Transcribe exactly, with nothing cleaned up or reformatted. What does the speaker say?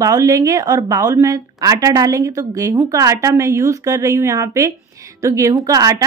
Bowl लेंगे और bowl में आटा डालेंगे। तो गेहूं का आटा मैं यूज़ कर रही हूँ यहाँ पे, तो गेहूं का आटा।